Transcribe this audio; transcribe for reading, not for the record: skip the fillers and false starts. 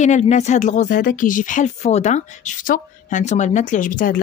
كاين البنات هاد ال rose هذا كيجي بحال فوضى، شفتوا؟ ها أنتم البنات اللي عجبتها هاد.